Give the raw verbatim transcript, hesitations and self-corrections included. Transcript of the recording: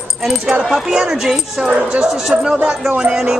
And he's got a puppy energy, so you just you should know that going in. He